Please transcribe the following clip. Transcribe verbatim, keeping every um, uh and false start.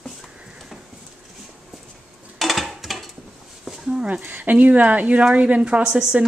All right. And you, uh, you'd already been processing